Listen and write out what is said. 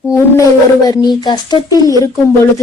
உன்னை ஒருவர் நீ கஷ்டத்தில் இருக்கும் பொழுது.